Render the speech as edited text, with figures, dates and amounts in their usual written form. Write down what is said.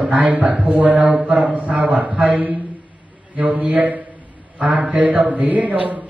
ដែងពធនៅក្រុងសាវត្ថី ញោមញាតបានជ័យទៅឥណ្ឌាញោម។